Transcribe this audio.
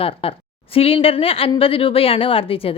സിലിണ്ടറിന് 50 രൂപയാണ് വർദ്ധിച്ചത്.